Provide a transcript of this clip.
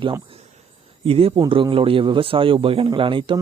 இதே போன்று உங்களுடைய விவசாய உபகரணங்கள் அனைத்தும்.